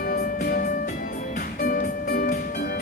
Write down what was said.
(no speech)